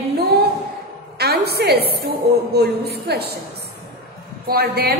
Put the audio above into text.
No answers to Golu's questions. For them,